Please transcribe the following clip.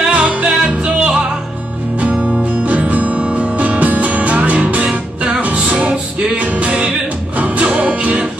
Out that door. I admit that I'm so scared, baby. I don't care.